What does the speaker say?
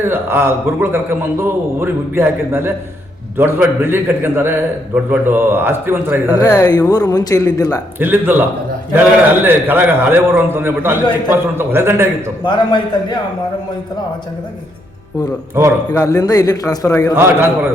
ಆ ಗುರುಗಳು ಕರ್ಕೊಂಬಂದು ಊರಿಗೆ ಹುಗ್ಗಿ ಹಾಕಿದ್ಮೇಲೆ ದೊಡ್ಡ ದೊಡ್ಡ ಬಿಲ್ಡಿಂಗ್ ಕಟ್ಕೊಂತಾರೆ, ದೊಡ್ಡ ದೊಡ್ಡ ಆಸ್ತಿವಂತರಾಗಿದ್ದಾರೆ. ಅಂದ್ರೆ ಈ ಊರು ಮುಂಚೆ ಇಲ್ಲಿದ್ದಿಲ್ಲ. ಇಲ್ಲಿದ್ದಲ್ಲ, ಕೆಳಗಡೆ ಅಲ್ಲಿ ಕೆಳಗೆ ಹಳೆ ಊರು ಅಂತಂದ್ಬಿಟ್ಟು ಅಲ್ಲಿ ಚಿಕ್ಕಬಾಸೂರು ಅಂತ ಹೊಳೆ ದಂಡೆ ಆಗಿತ್ತು. ಮಾರಮ್ಮ ಐತಲ್ಲಿ, ಆ ಮಾರಮ್ಮ ಐತಲ್ಲ, ಆ ಜಾಗದಾಗ ಐತಿ. ಊರು. ಅವರು. ಈಗ ಅಲ್ಲಿಂದ ಇಲ್ಲಿಗೆ ಟ್ರಾನ್ಸ್ಫರ್ ಆಗಿರೋದು. ಟ್ರಾನ್ಸ್ಫರ್.